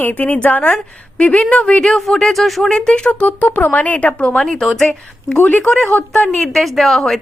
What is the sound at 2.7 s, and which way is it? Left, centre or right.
Speech, centre.